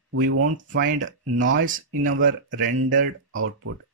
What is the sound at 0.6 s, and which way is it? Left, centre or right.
Speech, right.